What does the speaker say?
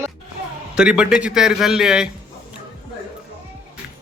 तरी बड्डेची तयारी झालेली आहे.